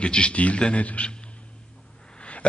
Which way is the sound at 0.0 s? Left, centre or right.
Left.